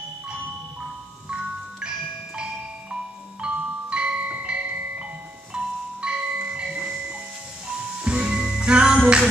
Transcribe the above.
Time.